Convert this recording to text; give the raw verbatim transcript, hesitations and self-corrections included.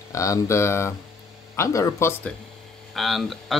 And uh, I'm very positive. And I